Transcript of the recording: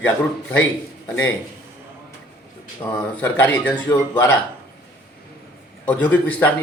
જાગૃત થઈ અને સરકારી એજન્સીઓ દ્વારા ઔદ્યોગિક વિસ્તારની.